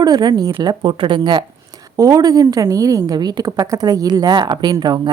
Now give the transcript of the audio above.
ஓடுற நீரில் போட்டுடுங்க. ஓடுகின்ற நீர் எங்கள் வீட்டுக்கு பக்கத்தில் இல்லை அப்படின்றவங்க.